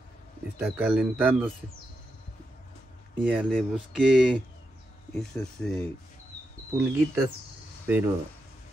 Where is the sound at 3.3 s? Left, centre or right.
Centre.